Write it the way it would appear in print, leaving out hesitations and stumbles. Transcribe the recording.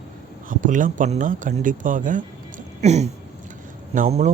அப்படிலாம் பண்ணால் கண்டிப்பாக நம்மளும்.